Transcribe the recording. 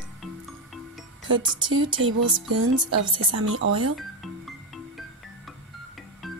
Put 2 tablespoons of sesame oil.